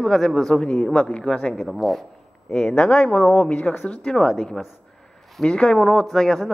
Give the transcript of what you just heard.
部が全部そういうふうにうまくいきませんけども、長いものを短くするっていうのはできます。短いものをつなぎ合わせるの。